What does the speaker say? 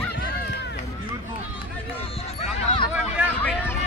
Beautiful.